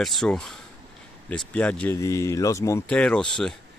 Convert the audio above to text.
Verso le spiagge di Los Monteros.